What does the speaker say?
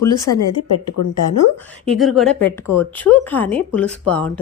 పులుసు అనేది పెట్టుకుంటాను. ఇగురు కూడా పెట్టుకోవచ్చు, కానీ పులుసు బాగుంటుంది.